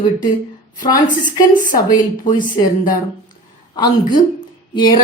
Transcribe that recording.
விட்டு பிரான்சிஸ்கன் சபையில் போய் சேர்ந்தார். அங்கு.